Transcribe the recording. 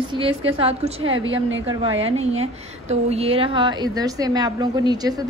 इसलिए इसके साथ कुछ हैवी हमने करवाया नहीं है। तो ये रहा, इधर से मैं आप लोगों को नीचे से।